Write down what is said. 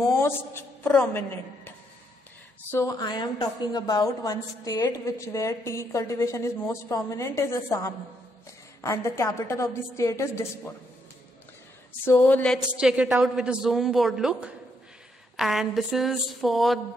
Most prominent. So I am talking about one state which where tea cultivation is most prominent is Assam, and the capital of the state is Dispur. So let's check it out with the zoom board look. And this is for